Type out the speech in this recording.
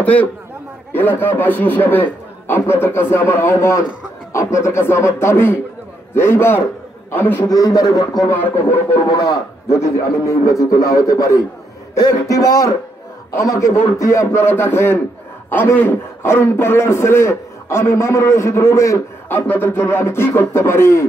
অতএব এলাকাবাসী হিসাবে আপনাদের কাছে আমার আহ্বান, আপনাদের কাছে আমার দাবি যে এইবার আমি শুধু এইবারে ভোট করবো, আর কখনো করবো না যদি আমি নির্বাচিত না হতে পারি। একটিবার আমাকে ভোট দিয়ে আপনারা দেখেন, আমি হারুন পাগলার ছেলে, আমি মামুনুর রশিদ রুবেল, আপনাদের জন্য আমি কি করতে পারি।